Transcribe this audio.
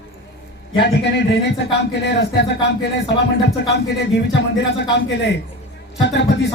या ठिकाणी ड्रेनेजचं काम केलंय, रस्त्याचं काम केलंय, सभा मंडपचं काम केलंय, देवीच्या मंदिराचं काम केलंय. छत्रपती.